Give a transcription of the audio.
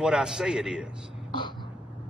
What I say it is.